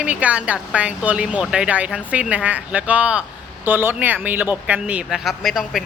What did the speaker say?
ไม่มีการดัดแปลงตัวรีโมทใด ๆ ทั้งสิ้นนะฮะ แล้วก็ตัวรถเนี่ยมีระบบกันหนีบนะครับ ไม่ต้องเป็น